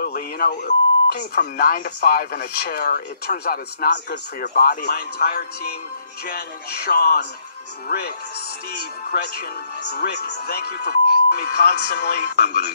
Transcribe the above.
You know, working from 9 to 5 in a chair, it turns out it's not good for your body. My entire team, Jen, Sean, Rick, Steve, Gretchen, Rick, thank you for me constantly. I'm gonna.